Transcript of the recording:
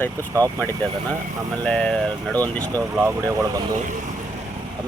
ಆಯಿತು, ಸ್ಟಾಪ್ ಮಾಡಿದ್ದೆ ಅದನ್ನು. ಆಮೇಲೆ ನಡು ಒಂದಿಷ್ಟು ವ್ಲಾಗ್ ವಿಡಿಯೋಗಳು ಬಂದು.